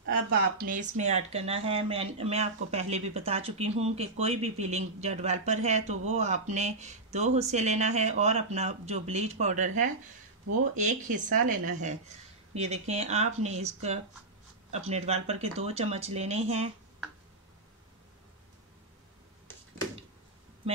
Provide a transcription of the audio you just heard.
अब आपने इसमें ऐड करना है, मैं आपको पहले भी बता चुकी हूँ कि कोई भी पीलिंग या डेवलपर है तो वो आपने 2 हिस्से लेना है और अपना जो ब्लीच पाउडर है वो 1 हिस्सा लेना है। ये देखें, आपने इसका अपने डेवलपर के 2 चम्मच लेने हैं। मैं